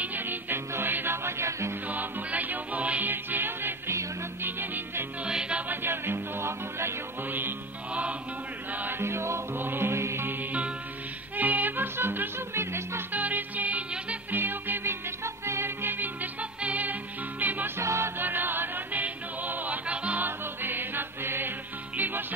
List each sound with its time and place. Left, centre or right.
0.0 s music: right
1.9 s music: right
4.4 s salsa music: right
5.2 s music: centre
5.7 s music: right
7.2 s music: right
9.0 s music: right
11.3 s music: right
13.1 s music: right
17.7 s music: right
18.2 s music: right
20.2 s music: right